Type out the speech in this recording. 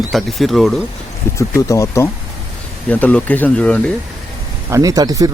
30 feet road ఈ చుట్టూ మొత్తం. ఎంత లొకేషన్ చూడండి, అన్నీ 30 ఫీట్.